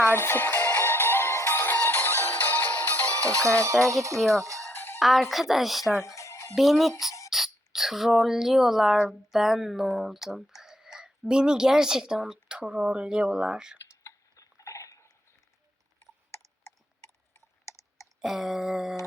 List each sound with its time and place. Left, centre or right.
0.2 s music: left
1.3 s music: left
3.2 s speech: right
4.4 s music: right
4.7 s music: left
4.9 s a woman's voice: centre
6.0 s music: left
6.5 s a woman's voice: centre
14.0 s a sound: left
17.7 s clicking: left
18.0 s a sound: centre